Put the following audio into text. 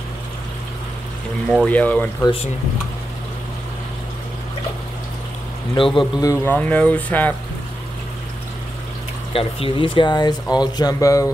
Even more yellow in person. Nova Blue Longnose Hap. Got a few of these guys, all jumbo.